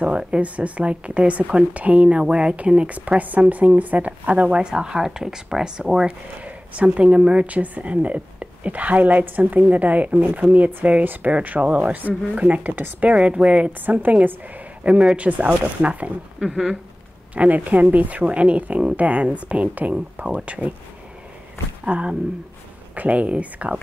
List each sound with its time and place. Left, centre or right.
0.0 s speech: right
6.4 s a woman's voice: right
13.1 s speech: right
15.1 s speech: right
16.3 s speech: centre
17.4 s a woman's voice: right
21.8 s speech: right